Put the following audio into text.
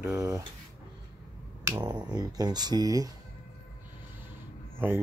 You can see now.